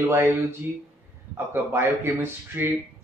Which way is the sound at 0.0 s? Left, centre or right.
Right.